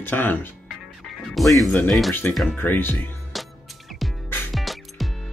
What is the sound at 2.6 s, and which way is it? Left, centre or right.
Speech, left.